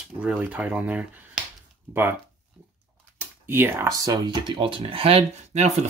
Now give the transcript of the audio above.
Really tight on there. But yeah, so you get the alternate head. Now for the